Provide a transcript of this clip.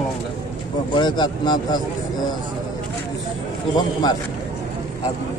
बड़े का नाम था शुभम कुमार सिंह। और।